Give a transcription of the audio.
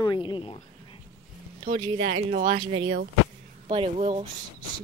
Anymore. Told you that in the last video, but it will.